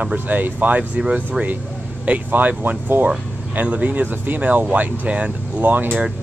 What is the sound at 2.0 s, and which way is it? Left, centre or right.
Speech, right.